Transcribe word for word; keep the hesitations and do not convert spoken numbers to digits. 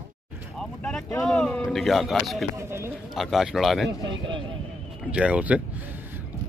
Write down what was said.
देखिए आकाश के आकाश लड़ा रहे हैं जय हो से।